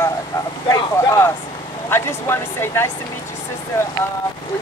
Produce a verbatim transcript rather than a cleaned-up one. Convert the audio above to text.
Uh, uh, pray for us. I just want to say nice to meet you, sister. Um,